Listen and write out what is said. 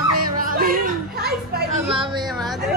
Hi, Spidey. I'm Mommy and Rodney.